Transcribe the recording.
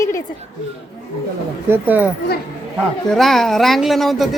इकडे चल. ते तर ते रांगलं नव्हतं ते.